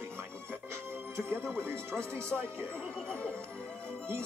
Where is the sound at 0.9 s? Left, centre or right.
Right.